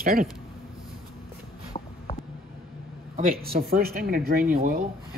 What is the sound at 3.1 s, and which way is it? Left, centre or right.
Speech, right.